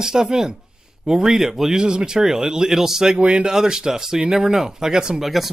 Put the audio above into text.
Stuff in. We'll read it. We'll use this material. It'll segue into other stuff, so you never know. I got some.